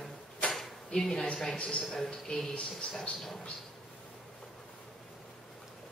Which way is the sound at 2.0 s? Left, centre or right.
Centre.